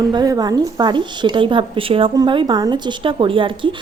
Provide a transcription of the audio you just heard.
যেমনভাবে বানিয়ে পারি সেরকমভাবেই বানানোর চেষ্টা করি আর কি।